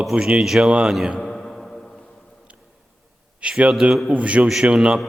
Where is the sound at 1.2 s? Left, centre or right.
Centre.